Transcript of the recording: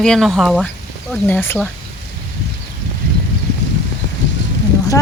Віногава однесла. Виноград.